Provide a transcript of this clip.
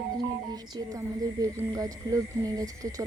বৃষ্টিতে আমাদের বেগুন গাছগুলো ভেঙে গেছে। তো চলো।